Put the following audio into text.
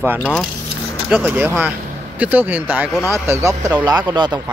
Và nó rất là dễ hoa. Kích thước hiện tại của nó từ gốc tới đầu lá của đo tầm khoảng.